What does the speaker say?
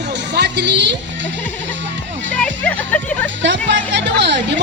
Fadli. Tempat kedua.